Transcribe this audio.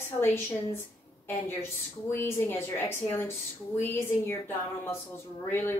Exhalations, and you're squeezing as you're exhaling, squeezing your abdominal muscles really,